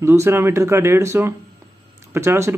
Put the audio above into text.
दूसरा मीटर का 150, 50।